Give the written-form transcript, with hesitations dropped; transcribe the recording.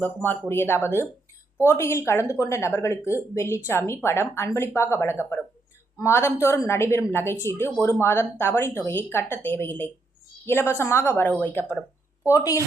சிவகுமார் கூறியதாவது: போட்டியில் கலந்து கொண்ட நபர்களுக்கு வெள்ளிச்சாமி படம் அன்பளிப்பாக வழங்கப்படும். மாதந்தோறும் நடைபெறும் நகைச்சீட்டு ஒரு மாதம் தவணை தொகையை கட்ட தேவையில்லை. இலவசமாக வரவு வைக்கப்படும். போட்டியில்.